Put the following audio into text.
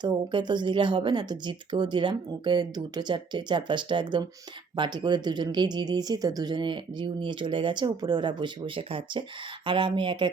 তো ওকে তো দিলে হবে না, তো জিতকেও দিলাম। ওকে দুটো চারটে চার পাঁচটা একদম বাটি করে দুজনকেই দিয়ে দিয়েছি। তো দুজনে রিউ নিয়ে চলে গেছে, উপরে ওরা বসে বসে খাচ্ছে। আর আমি একা।